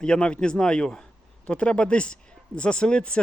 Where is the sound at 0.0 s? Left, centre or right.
Centre.